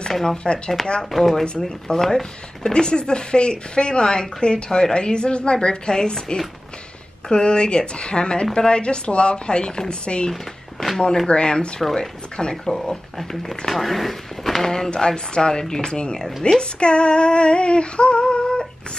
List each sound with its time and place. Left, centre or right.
0.1 s speech: centre
2.7 s a woman's voice: left
10.3 s speech: centre
11.0 s a woman's voice: centre